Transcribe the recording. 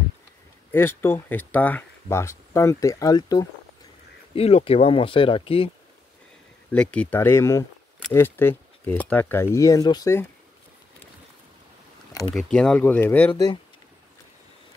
Esto está bastante alto y lo que vamos a hacer aquí, le quitaremos este que está cayéndose, aunque tiene algo de verde.